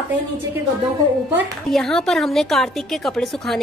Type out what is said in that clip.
आते हैं नीचे के गद्दों को ऊपर। यहाँ पर हमने कार्तिक के कपड़े सुखाने।